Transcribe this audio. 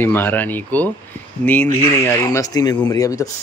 महारानी को नींद ही नहीं आ रही, मस्ती में घूम रही है अभी तो।